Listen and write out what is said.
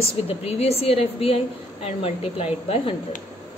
With the previous year FBI and multiply it by 100.